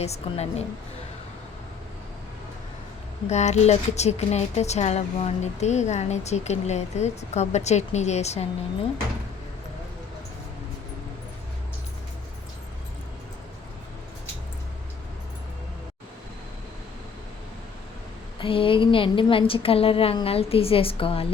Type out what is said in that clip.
చేసుకున్నాను నేను. గారెలోకి చికెన్ అయితే చాలా బాగుండిద్ది, కానీ చికెన్ లేదు, కొబ్బరి చట్నీ చేశాను నేను. వేగినాయండి, మంచి కలర్ రంగాలు తీసేసుకోవాలి.